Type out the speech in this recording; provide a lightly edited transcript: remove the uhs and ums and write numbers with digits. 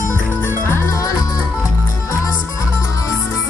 Áno, váš aplauz.